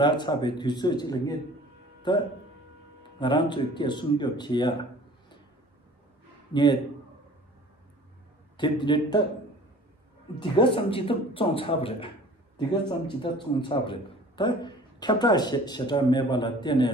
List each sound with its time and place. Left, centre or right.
0.0 s a man's voice: centre
3.2 s a man's voice: centre
6.5 s a man's voice: centre
8.5 s a man's voice: centre
10.4 s a man's voice: centre